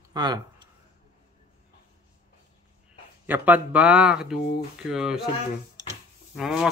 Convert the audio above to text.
Voilà. Il n'y a pas de barre, donc c'est bon. Normalement,